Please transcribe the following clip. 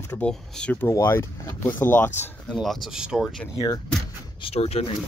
Comfortable, super wide, with lots and lots of storage in here. Storage underneath.